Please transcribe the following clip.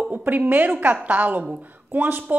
O primeiro catálogo com as